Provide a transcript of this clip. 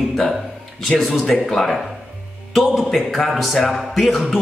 Jesus declara: todo pecado será perdoado.